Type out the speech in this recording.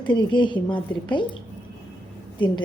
తిరిగే హిమాద్రిపై దీని.